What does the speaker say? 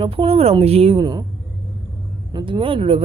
တော်ဖုန်းနံပါတ်တော့မရေးဘူးနော်။သူများလူလည်း။